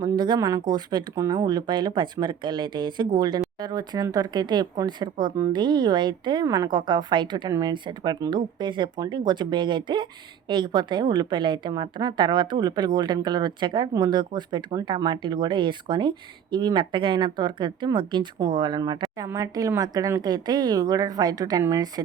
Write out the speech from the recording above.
ముందుగా మనం కోసి పెట్టుకున్న ఉల్లిపాయలు, పచ్చిమిరపకాయలు అయితే వేసి గోల్డెన్ కలర్ వచ్చినంత వరకు అయితే వేపుకుంటే సరిపోతుంది. ఇవైతే మనకు ఒక 5 to 10 minutes అయితే పడుతుంది. ఉప్పు వేసి వేపుకుంటే ఇంకొంచెం బేగ అయితే వేగిపోతాయి ఉల్లిపాయలు అయితే మాత్రం. తర్వాత ఉల్లిపాయలు గోల్డెన్ కలర్ వచ్చాక ముందుగా కోసి పెట్టుకుని టమాటీలు కూడా వేసుకొని ఇవి మెత్తగా అయినంత వరకు అయితే మగ్గించుకోవాలన్నమాట. టమాటీలు మగ్గడానికి అయితే ఇవి కూడా 5 to 10 minutes.